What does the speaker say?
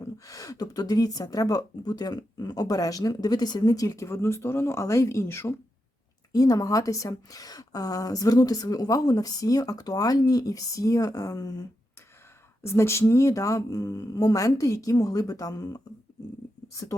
Тобто, дивіться, треба бути обережним, дивитися не тільки в одну сторону, але й в іншу. І намагатися звернути свою увагу на всі актуальні і всі значні, да, моменти, які могли би там ситуацію.